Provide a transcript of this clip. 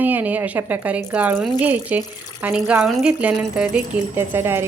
साहाय्याने अशा प्रकारे गाळून घ्यायचे आणि गाळून घेतल्यानंतर देखील त्याचा डायरेक्ट.